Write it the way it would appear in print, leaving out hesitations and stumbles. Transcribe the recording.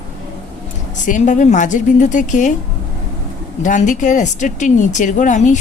সেমভাবে মাঝের বিন্দু থেকে ডান দিকের স্টারটির নিচের ঘর আমি